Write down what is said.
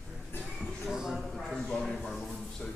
The true body of our Lord and Savior.